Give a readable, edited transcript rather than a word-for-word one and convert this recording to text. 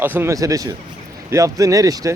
Asıl mesele şu. Yaptığın her işte.